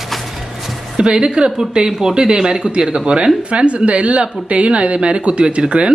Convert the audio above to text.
இப்போ இருக்கிற புட்டையும் போட்டு இதே மாதிரி குத்தி எடுக்க போகிறேன். ஃப்ரெண்ட்ஸ், இந்த எல்லா புட்டையும் நான் இதே மாதிரி குத்தி வச்சிருக்கிறேன்.